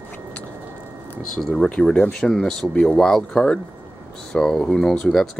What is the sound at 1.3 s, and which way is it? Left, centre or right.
Speech, centre.